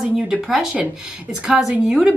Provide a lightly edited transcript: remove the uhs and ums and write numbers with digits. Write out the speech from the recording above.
You depression. It's causing you to